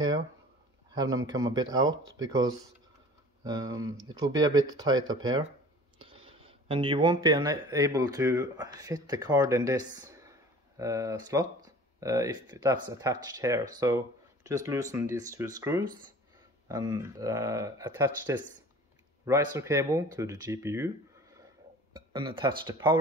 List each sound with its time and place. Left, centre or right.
0.9 s speech: centre